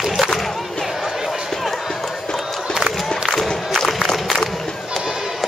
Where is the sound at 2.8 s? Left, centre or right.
Centre.